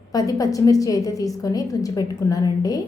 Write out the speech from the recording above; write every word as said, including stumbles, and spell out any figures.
పది పచ్చిమిర్చి అయితే తీసుకొని తుంచి పెట్టుకున్నానండి.